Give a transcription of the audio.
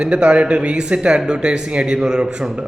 അതിന്റെ താഴെയായിട്ട് reset advertising ID എന്നൊരു ഓപ്ഷൻ ഉണ്ട്.